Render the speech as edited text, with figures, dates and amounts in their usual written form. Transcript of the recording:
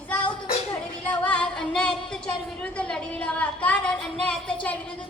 जिजाऊ तुम्ही घडविला वाघ, अन्याय अत्याचार विरुद्ध लढविला वाघ, कारण अन्याय अत्याचार विरुद्ध.